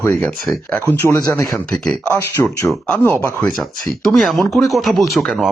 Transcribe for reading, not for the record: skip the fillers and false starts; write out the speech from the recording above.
হয়ে গেছে, এখন চলে যান এখান থেকে। আশ্চর্য, আমি অবাক হয়ে যাচ্ছি, তুমি এমন করে কথা বলছো কেন?